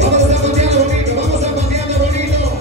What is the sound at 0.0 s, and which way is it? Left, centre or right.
Music, centre.